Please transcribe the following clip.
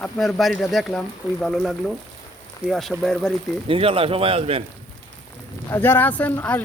আপনার বাড়িটা দেখলাম, খুবই ভালো লাগলো প্রিয় আশরাফ ভাইয়ের বাড়িতে। ইনশাল্লাহ সবাই আসবেন। আর যারা আছেন।